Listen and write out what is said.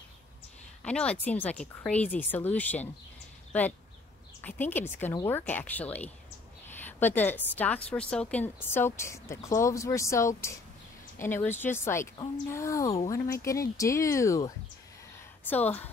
I know it seems like a crazy solution, but I think it's going to work actually. But the stalks were soaked, the cloves were soaked, and it was just like, oh no, what am I going to do? So